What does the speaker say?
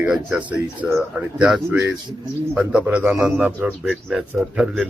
तिघांच्या सहीचं आणि त्याच वेळेस पंतप्रधानांना पण भेटण्याचं ठरलेलं.